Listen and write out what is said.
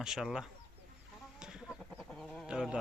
Maşallah. 4.